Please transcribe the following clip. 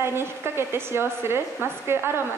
に吹きかけて使用するマスクアロマ。